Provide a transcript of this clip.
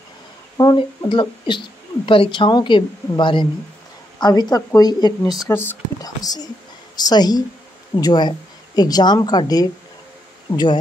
उन्होंने मतलब इस परीक्षाओं के बारे में अभी तक कोई एक निष्कर्ष ढंग से सही जो है एग्ज़ाम का डेट जो है।